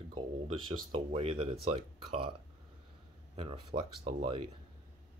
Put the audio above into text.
Gold. It's just the way that it's like cut and reflects the light.